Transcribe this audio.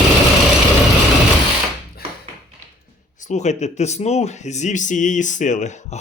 Слухайте, тиснув зі всієї сили.